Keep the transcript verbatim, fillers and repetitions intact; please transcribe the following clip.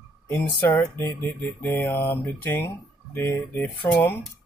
Insert the, the, the, the, um, the thing, the, the foam.